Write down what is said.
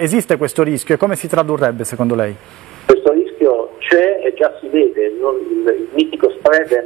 Esiste questo rischio e come si tradurrebbe secondo lei? Questo rischio c'è e già si vede, il mitico spread è